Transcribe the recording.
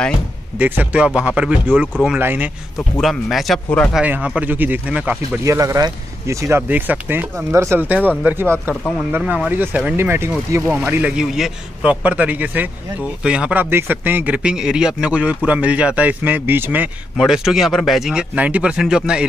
Line देख सकते हो आप, वहाँ पर भी dual Chrome line है, तो पूरा मैचअप हो रखा है यहाँ पर, जो कि देखने में काफ़ी बढ़िया लग रहा है। ये चीज़ आप देख सकते हैं। अंदर चलते हैं तो अंदर की बात करता हूँ। अंदर में हमारी जो 7D matting होती है वो हमारी लगी हुई है प्रॉपर तरीके से। तो यहाँ पर आप देख सकते हैं ग्रिपिंग एरिया अपने को जो है पूरा मिल जाता है। इसमें बीच में मोडेस्टो की यहाँ पर बैजिंग है। 90% जो अपना